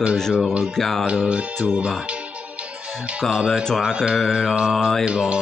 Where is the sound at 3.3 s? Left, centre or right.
Centre.